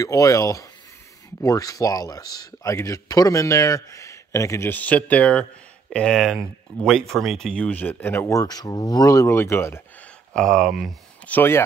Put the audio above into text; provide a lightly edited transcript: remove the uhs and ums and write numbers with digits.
Oil works flawless. I can just put them in there and it can just sit there and wait for me to use it, and it works really, really good.